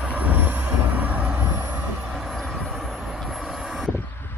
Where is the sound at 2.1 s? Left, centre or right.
Centre.